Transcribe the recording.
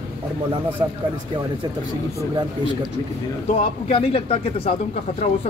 और मौलाना साहब कल इसके हवाले से तफसीली प्रोग्राम पेश कर चुके हैं। तो आपको क्या नहीं लगता कि तसादुम का ख़तरा हो सकता?